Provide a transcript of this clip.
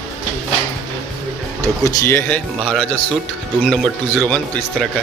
तो कुछ ये है महाराजा suit, room number 201। तो इस तरह का।